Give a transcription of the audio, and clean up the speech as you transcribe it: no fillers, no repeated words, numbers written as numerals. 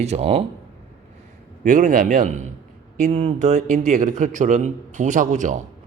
아니죠. 왜 그러냐면 in the agriculture는 부사구죠.